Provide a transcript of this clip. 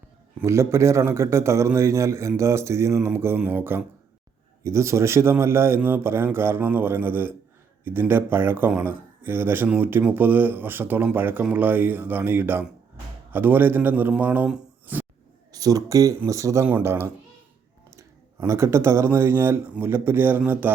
മുല്ലപ്പെരിയാർ അണക്കെട്ട് തകർന്നു കഴിഞ്ഞാൽ എന്താ സ്ഥിതിയെന്ന് നമുക്കത് നോക്കാം. ഇത് സുരക്ഷിതമല്ല എന്ന് പറയാൻ കാരണമെന്ന് പറയുന്നത് ഇതിന്റെ പഴക്കമാണ്. ഏകദേശം 130 വർഷത്തോളം പഴക്കമുള്ള ഇതാണ് ഈ ഡാം. അതുപോലെ ഇതിന്റെ നിർമ്മാണവും സുർക്കി മിശ്രിതം കൊണ്ടാണ്. അണക്കെട്ട് തകർന്നു കഴിഞ്ഞാൽ മുല്ലപ്പെരിയാറിന്.